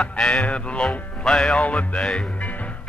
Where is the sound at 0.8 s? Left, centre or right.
Centre.